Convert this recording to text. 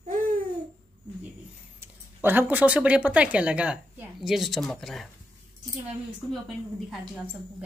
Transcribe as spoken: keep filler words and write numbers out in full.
ये देखिए। और हमको सबसे बढ़िया पता है क्या लगा? क्या? ये जो चमक रहा है। ठीक है, मैं भी इसको भी ओपन करके दिखाती हूँ आप सबको।